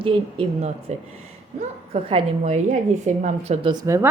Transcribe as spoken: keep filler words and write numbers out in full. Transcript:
Dzień i w nocy. No, kochani moi, ja dzisiaj mam co do zmywania.